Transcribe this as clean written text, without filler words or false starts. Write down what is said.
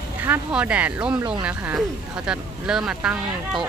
ถ้าพอแดดร่มลงนะคะ เขาจะเริ่มมาตั้งโต๊ะ